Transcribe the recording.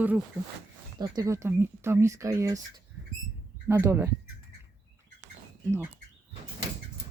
Ruchu. Dlatego ta miska jest na dole. No.